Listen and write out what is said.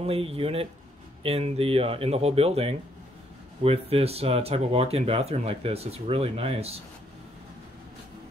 Only unit in the whole building with this type of walk-in bathroom like this. It's really nice.